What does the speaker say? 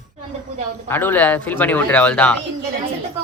நடுவில் ஃபில் பண்ணி விட்டுரு, அவள் தான்.